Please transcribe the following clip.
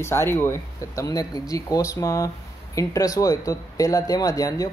સારી હોય કે તમને જે કોર્સમાં ઇન્ટરેસ્ટ હોય તો પહેલાં તેમાં ધ્યાન દો.